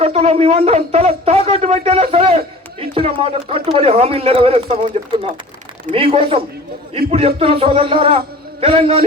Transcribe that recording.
మేమందరం తల తాకట్టు పెట్టైనా సరే ఇచ్చిన మాట కట్టుబడి హామీలు నెరవేరుస్తామని చెప్తున్నా. మీకోసం ఇప్పుడు చెప్తున్న సోదరులారా, తెలంగాణ.